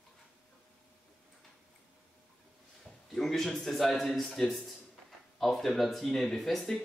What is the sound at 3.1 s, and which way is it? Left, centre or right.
A man's voice, centre.